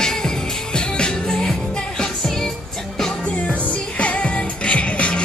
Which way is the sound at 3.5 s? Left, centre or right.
Left.